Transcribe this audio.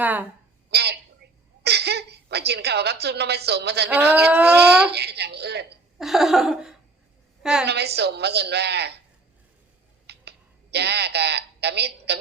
ยาย มากินข้าวกับซุปหน่อไม้ส้มว่าซั่นพี่น้อง FC ยายเฒ่าเอิ้น ซุปหน่อไม้ส้มว่าซั่นว่า จ้า ก็มี